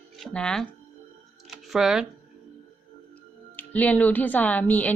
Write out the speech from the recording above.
นะ First เรียนรู้ที่จะมี